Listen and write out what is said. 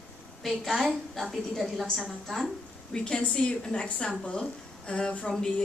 PK tapi tidak dilaksanakan. We can see an example from the